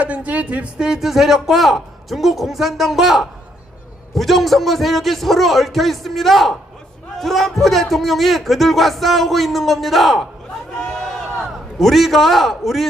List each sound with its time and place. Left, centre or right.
0.0 s speech: centre
0.9 s a man's voice: centre
10.8 s a sound: centre
11.8 s a man's voice: centre